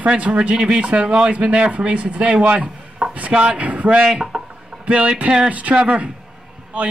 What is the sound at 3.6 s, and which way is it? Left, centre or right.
Speech, right.